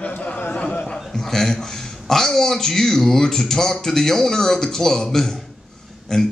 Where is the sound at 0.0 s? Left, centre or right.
Left.